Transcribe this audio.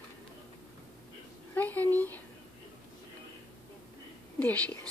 Hi, honey. There she is.